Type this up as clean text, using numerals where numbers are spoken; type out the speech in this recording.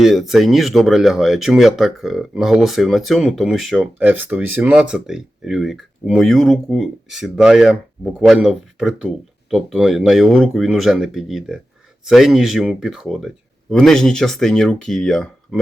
Цей ніж добре лягає. Чому я так наголосив на цьому? Тому що F118 Рюїк у мою руку сідає буквально впритул. Тобто на його руку він уже не підійде. Цей ніж йому підходить. В нижній частині руків'я.